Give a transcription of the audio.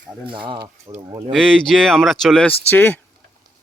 আরে না, ওর মনে এই যে আমরা চলে এসেছি।